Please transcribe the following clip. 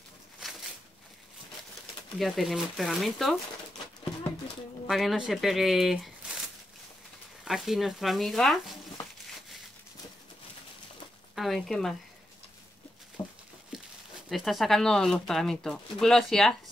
Ya tenemos pegamento. Para que no se pegue aquí nuestra amiga. A ver, ¿qué más? Le está sacando los pegamentos. Glossier.